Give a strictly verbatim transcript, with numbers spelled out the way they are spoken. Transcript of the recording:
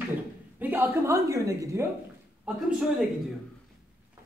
Peki akım hangi yöne gidiyor? Akım şöyle gidiyor.